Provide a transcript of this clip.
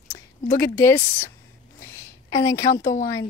Look at this, and then count the lines.